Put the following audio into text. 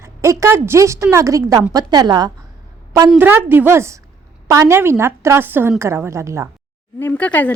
एका ज्येष्ठ नागरिक दाम्पत्याला 15 दिवस पाण्याविना त्रास सहन करावा लागला. नेमकं काय झालं?